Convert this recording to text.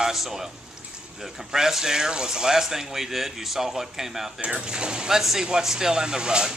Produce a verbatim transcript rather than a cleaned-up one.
Soil. The compressed air was the last thing we did. You saw what came out there. Let's see what's still in the rug.